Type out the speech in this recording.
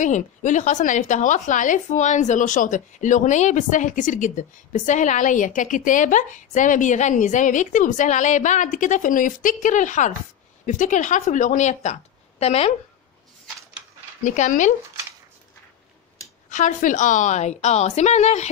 فهم، يقول لي خلاص أنا عرفتها، واطلع الف وانزل وشاطر. الأغنية بتسهل كتير جدا، بتسهل عليا ككتابه زي ما بيغني زي ما بيكتب، وبتسهل عليا بعد كده في انه يفتكر الحرف، بيفتكر الحرف بالاغنيه بتاعته. تمام، نكمل حرف ال I. سمعنا.